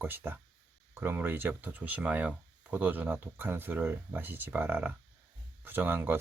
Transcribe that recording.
것이다. 그러므로 이제부터 조심하여 포도주나 독한 술을 마시지 말아라. 부정한